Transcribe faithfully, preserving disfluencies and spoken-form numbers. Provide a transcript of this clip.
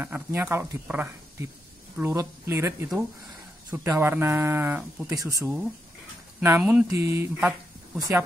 Artinya kalau diperah, dipelurut pelirit itu sudah warna putih susu. Namun di empat usia.